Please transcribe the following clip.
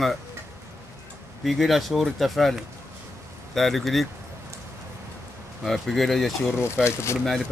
Pigela sori tafale. Ta likilik. Pigela ia soro fai te pulu mali.